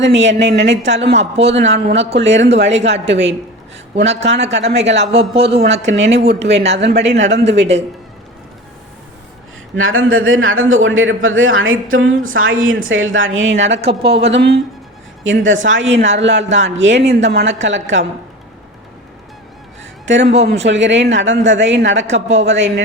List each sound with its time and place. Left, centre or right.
0.0 s speech: right
1.1 s speech: right
1.5 s speech: right
3.1 s speech: right
4.0 s speech: right
5.3 s speech: right
5.8 s speech: right
7.6 s speech: right
9.7 s a man's voice: right
13.8 s speech: right
14.3 s a man's voice: right
20.1 s speech: right